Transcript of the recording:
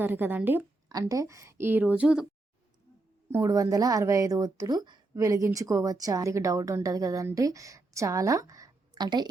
కదండి. అంటే ఈరోజు 365 ఒత్తులు వెలిగించుకోవచ్చా అది డౌట్ ఉంటుంది కదండి. చాలా అంటే.